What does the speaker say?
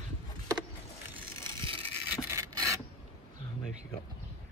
花雪が。